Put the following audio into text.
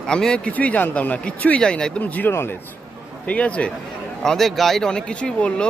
আমি কিছুই জানতাম না, কিচ্ছুই জানি না, একদম জিরো নলেজ, ঠিক আছে। আমাদের গাইড অনেক কিছুই বললো।